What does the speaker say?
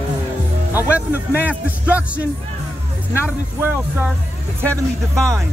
My weapon of mass destruction is not of this world, sir. It's heavenly divine.